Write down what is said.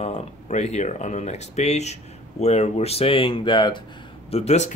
Right here on the next page, where we're saying that the disk